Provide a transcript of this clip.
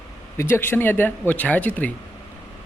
Rejection याद्या व छायाचित्रे.